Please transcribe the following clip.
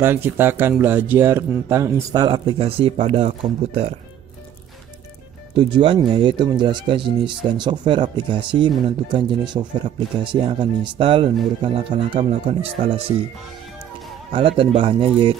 Kita akan belajar tentang install aplikasi pada komputer. Tujuannya yaitu menjelaskan jenis dan software aplikasi, menentukan jenis software aplikasi yang akan diinstal, dan memberikan langkah-langkah melakukan instalasi. Alat dan bahannya yaitu